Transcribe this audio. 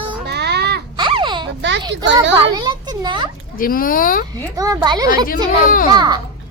বাবা, কি তোমার ভালো লাগছে না? জিম্মু। তোমার ভালো লাগছে না?